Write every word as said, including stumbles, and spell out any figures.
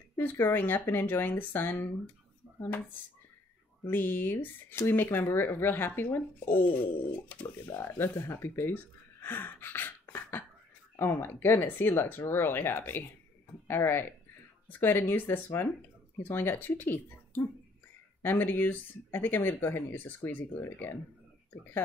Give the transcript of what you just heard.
Who's growing up and enjoying the sun on its leaves. Should we make him a real happy one? Oh, look at that. That's a happy face. Oh my goodness, he looks really happy. All right, let's go ahead and use this one. He's only got two teeth. Hmm. I'm gonna use, I think I'm gonna go ahead and use the squeezy glue again because